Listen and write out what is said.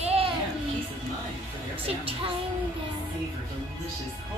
And peace of mind for their families. Savor delicious.